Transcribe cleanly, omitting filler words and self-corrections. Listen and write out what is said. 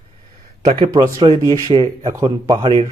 তাকে প্রশ্রয় দিয়ে সে এখন পাহাড়ের